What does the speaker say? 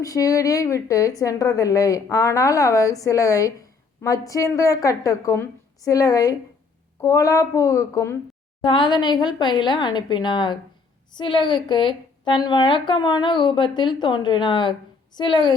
ஷீரடியை விட்டு சென்றதில்லை. ஆனால் அவர் சிலரை மச்சீந்திரகட்டுக்கும் சிலரை கோலாப்பூருக்கும் சாதனைகள் பயில அனுப்பினார். சிலருக்கு தன் வழக்கமான ரூபத்தில் தோன்றினார். சிலருக்கு.